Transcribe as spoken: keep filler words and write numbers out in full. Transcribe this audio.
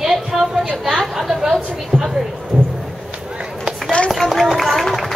Get California back on the road to recovery. 지난 삼 년간.